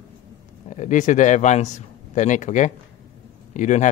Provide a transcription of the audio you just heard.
This is the advanced technique, okay? You don't have